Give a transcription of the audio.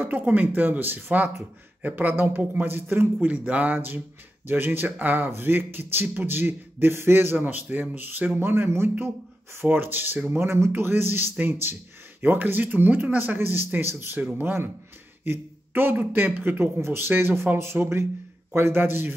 Eu estou comentando esse fato é para dar um pouco mais de tranquilidade, de a gente a ver que tipo de defesa nós temos. O ser humano é muito forte, o ser humano é muito resistente. Eu acredito muito nessa resistência do ser humano e todo o tempo que eu estou com vocês eu falo sobre qualidade de